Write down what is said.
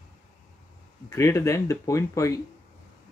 Greater than the 0.5.